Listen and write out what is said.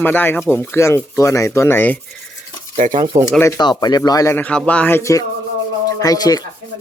มาได้ครับผมเครื่องตัวไหนตัวไหน แต่ช่างพงก็เลยตอบไปเรียบร้อยแล้วนะครับ ว่าให้เช็ค